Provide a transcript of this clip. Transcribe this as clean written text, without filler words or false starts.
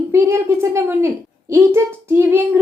Imperial കിച്ചന്റെ മുന്നിൽ ഈറ്ററ്റ് TVM.